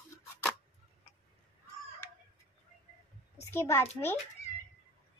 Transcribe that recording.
उसके बाद में।